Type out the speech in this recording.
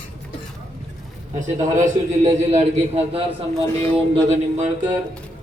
असे धाराशिव जिल्ह्याचे लाडके खासदार सन्माननीय ओमदादा निंबाळकर.